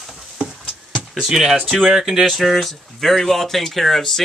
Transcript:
This unit has two air conditioners, very well taken care of.